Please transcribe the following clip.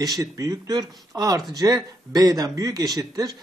Eşit büyüktür. A artı C B'den büyük eşittir.